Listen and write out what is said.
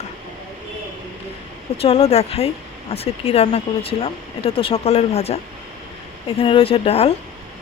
তো চলো দেখাই আজকে কি রান্না করেছিলাম। এটা তো সকালের ভাজা, এখানে রয়েছে ডাল।